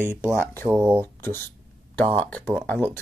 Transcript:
Black or just dark, but I looked